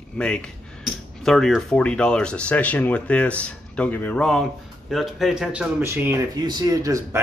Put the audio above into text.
Make $30 or $40 a session with this. Don't get me wrong. You have to pay attention to the machine. If you see it just